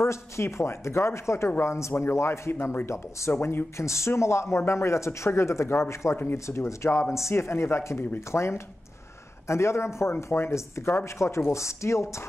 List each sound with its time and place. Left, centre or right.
0.0 s speech: left
2.5 s speech: left